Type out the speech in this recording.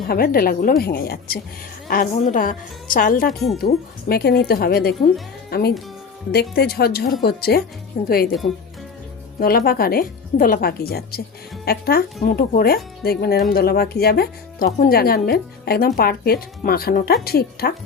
ভাবে ডেলাগুলো ভেঙে যাচ্ছে। আর বন্ধুরা, চালটা কিন্তু মেখে নিতে হবে। দেখুন আমি দেখতে ঝরঝর করছে, কিন্তু এই দেখুন দোলা পাকারে দোলা পাকি যাচ্ছে। একটা মুঠো করে দেখবেন এরম দোলা পাকি যাবে, তখন জানবেন একদম পারফেক্ট মাখানোটা ঠিকঠাক।